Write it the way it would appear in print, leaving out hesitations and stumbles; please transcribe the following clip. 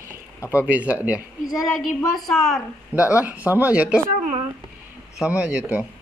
Apa beza dia? Bisa lagi besar. Enggak lah, sama aja tuh. Sama. Sama aja tuh.